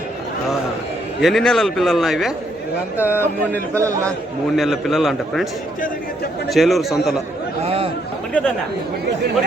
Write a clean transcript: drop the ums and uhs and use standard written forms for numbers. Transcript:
ఎన్ని నెలల పిల్లలునా ఇవి? ఇవంతా 3 నెలల పిల్లలు. 3 నెలల పిల్లలు అంట ఫ్రెండ్స్, చేలూరు సంతలో.